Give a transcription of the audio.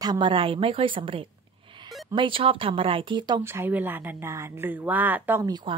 ทำอะไรไม่ค่อยสำเร็จ ไม่ชอบทำอะไรที่ต้องใช้เวลานานๆ หรือว่าต้องมีความ